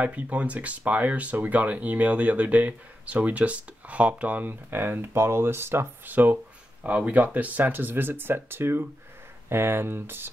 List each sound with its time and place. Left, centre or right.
0.0 s speech: right
6.0 s speech: right
6.3 s a sound: right
7.3 s speech: right